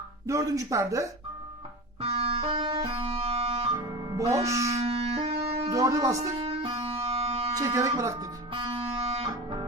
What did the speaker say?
Dördüncü perde. Boş. Dörde bastık. Çekerek bıraktık.